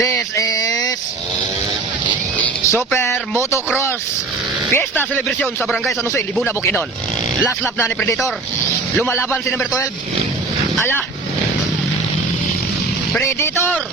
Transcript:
This is Super Motocross Fiesta Celebration sa Barangay San Jose, Libona, Bukidnon. Last lap na ni Predator. Lumalaban si number 12. Ala! Predator!